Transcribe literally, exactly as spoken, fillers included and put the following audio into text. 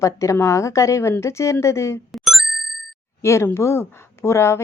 பத்திரமாக கரை வந்து சேர்ந்தது. எறும்பு புறாவை.